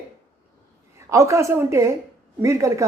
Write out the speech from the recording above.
అవకాశం ఉంటే మీరు కనుక.